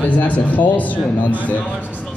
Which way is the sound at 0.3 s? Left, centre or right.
Left.